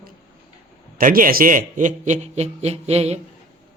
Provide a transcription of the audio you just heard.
ધગ્યા છે. એ એ એ એ એ એ.